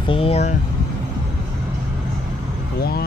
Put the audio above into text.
4, 1.